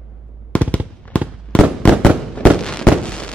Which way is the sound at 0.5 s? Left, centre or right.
Left.